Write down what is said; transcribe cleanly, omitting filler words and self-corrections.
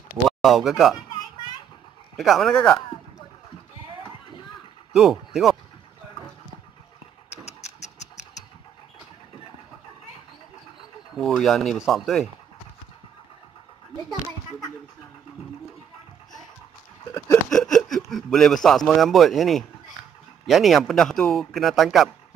Wow, kakak. Kakak mana kakak? Tu, tengok. Oh, yang ni besar betul eh. Boleh besar semua rambut yang ni. Yang ni yang pernah tu kena tangkap.